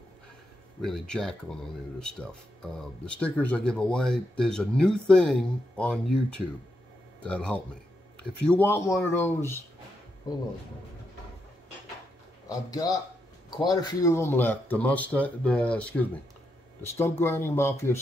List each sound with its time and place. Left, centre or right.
0.8 s speech: centre
12.4 s speech: centre